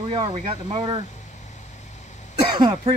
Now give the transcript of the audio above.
Here we are, we got the motor pretty